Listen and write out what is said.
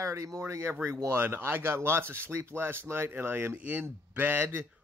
Saturday morning, everyone. I got lots of sleep last night, and I am in bed.